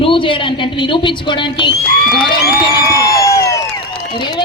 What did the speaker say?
Prove చేయడానికి, అంటే నిరూపించుకోవడానికి గౌరవ ముఖ్యమంత్రి రేవంత్.